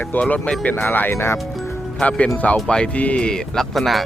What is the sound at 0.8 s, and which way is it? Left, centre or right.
Speech, left.